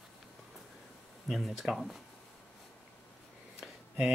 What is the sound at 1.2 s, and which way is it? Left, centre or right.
Speech, centre.